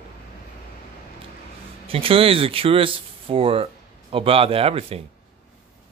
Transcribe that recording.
Kyungkyung is curious for about everything.